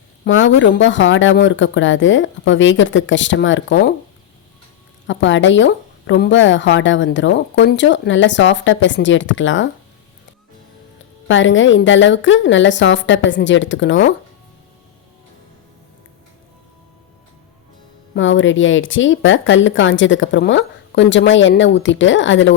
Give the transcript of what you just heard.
மாவு ரொம்ப ஹார்டாகவும் இருக்கக்கூடாது, அப்போ வேகிறதுக்கு கஷ்டமாக இருக்கும். அப்போ அடையும் ரொம்ப ஹார்டாக வந்துடும். கொஞ்சம் நல்லா சாஃப்டாக பிசைஞ்சு எடுத்துக்கலாம். பாருங்கள், இந்த அளவுக்கு நல்லா சாஃப்டாக பிசைஞ்சு எடுத்துக்கணும். மாவு ரெடி ஆயிடுச்சு. இப்போ கல் காஞ்சதுக்கப்புறமா கொஞ்சமாக எண்ணெய் ஊற்றிட்டு அதில்